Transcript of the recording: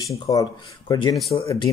Called congenital.